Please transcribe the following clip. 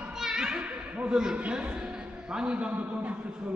Może być, nie? Pani wam dokończy w przedszkolu.